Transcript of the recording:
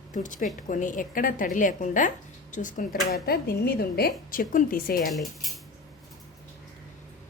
తుడిచిపెట్టుకొని ఎక్కడా తడి లేకుండా చూసుకున్న తర్వాత దీని మీద ఉండే చెక్కును తీసేయాలి.